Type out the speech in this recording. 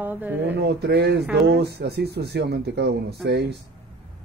1, 3, 2, así sucesivamente cada uno. 6.